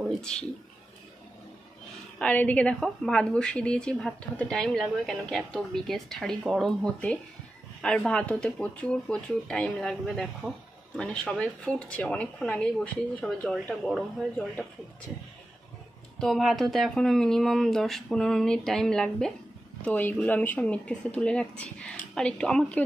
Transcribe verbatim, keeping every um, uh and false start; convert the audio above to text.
করেছি। আর এদিকে দেখো ভাত বসিয়ে দিয়েছি, ভাতটা হতে টাইম লাগবে কেন কি এত বিগেস্ট হাঁড়ি গরম হতে, আর ভাত হতে প্রচুর প্রচুর টাইম লাগবে। দেখো মানে সবাই ফুটছে, অনেকক্ষণ আগেই বসিয়েছি, সবাই জলটা গরম হয়ে জলটা ফুটছে। তো ভাত হতে এখনও মিনিমাম দশ পনেরো মিনিট টাইম লাগবে। তো এইগুলো আমি সব মিটকেসে তুলে রাখছি। আর একটু আমাকেও।